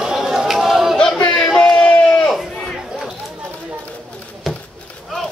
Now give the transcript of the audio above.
Dormimo!